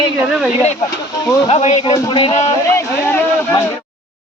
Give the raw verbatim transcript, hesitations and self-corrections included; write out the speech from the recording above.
इकडे. हा भाई, इकडे पुढे ना.